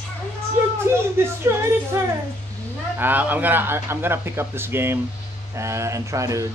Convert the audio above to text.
Your team destroyed a turret. I'm gonna pick up this game and try to.